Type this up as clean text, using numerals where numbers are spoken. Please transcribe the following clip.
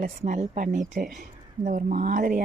Smell பண்ணிட்டு இந்த ஒரு மாதிரியான.